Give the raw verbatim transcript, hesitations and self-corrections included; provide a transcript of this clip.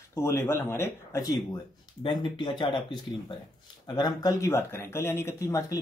तो वो लेवल हमारे अचीव हुए। बैंक निफ्टी का चार्ट आपकी स्क्रीन पर है। अगर हम कल की बात करें, कल यानी इकतीस मार्च के लिए।